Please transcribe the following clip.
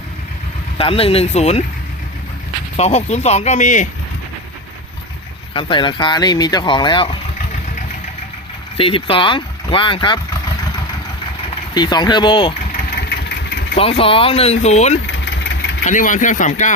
3110 2602ก็มี คันใส่หลังคานี่มีเจ้าของแล้ว 42 ว่างครับ 42 เทอร์โบ 2210 คันนี้วางเครื่อง 39